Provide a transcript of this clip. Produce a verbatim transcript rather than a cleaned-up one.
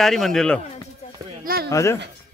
मन्दिर ल। हजुर।